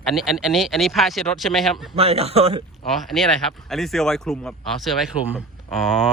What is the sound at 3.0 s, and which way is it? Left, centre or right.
Speech, centre.